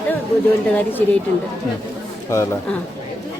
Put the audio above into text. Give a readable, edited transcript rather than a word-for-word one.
ജോലിയുടെ കാര്യം ശരിയായിട്ടുണ്ട്. അതല്ലേ? ആ.